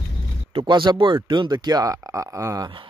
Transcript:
Tô quase abortando aqui a